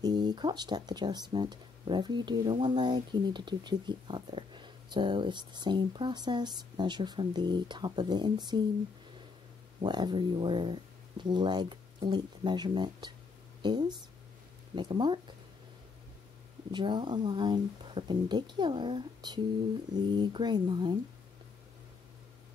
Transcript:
The crotch depth adjustment, whatever you do to one leg, you need to do to the other. So it's the same process. Measure from the top of the inseam, whatever your leg length measurement is, make a mark, draw a line perpendicular to the grain line.